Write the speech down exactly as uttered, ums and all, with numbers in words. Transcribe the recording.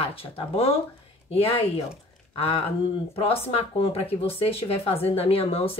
Kátia, tá bom? E aí, ó, a próxima compra que você estiver fazendo na minha mão,